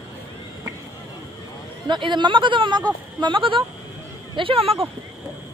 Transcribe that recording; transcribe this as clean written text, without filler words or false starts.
No, इधर मम्मा को दो, मम्मा को, मम्मा को दो, यशु मम्मा को।